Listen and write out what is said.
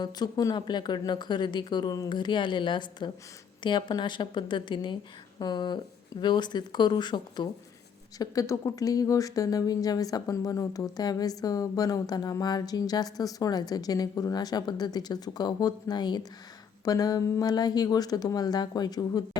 चुकून आपल्याकडनं खरेदी करून घरी आलेलं असतं, ते आपण अशा पद्धतीने व्यवस्थित करू शकतो. शक्यतो कुठलीही गोष्ट नवीन ज्यावेळेस आपण बनवतो त्यावेळेस बनवताना मार्जिन जास्त सोडायचं, जेणेकरून अशा पद्धतीच्या चुका होत नाहीत. पण मला ही गोष्ट तुम्हाला दाखवायची होती.